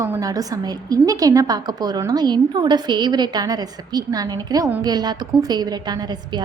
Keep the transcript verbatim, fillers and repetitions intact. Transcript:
கொங்குநாடு சமையல். இன்றைக்கி என்ன பார்க்க போகிறோன்னா, என்னோடய ஃபேவரட்டான ரெசிபி. நான் நினைக்கிறேன் உங்கள் எல்லாத்துக்கும் ஃபேவரட்டான ரெசிபியாக.